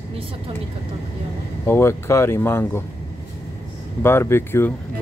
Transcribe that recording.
Nisam to nikad tako jela. Ovo je curry mango. Barbecue.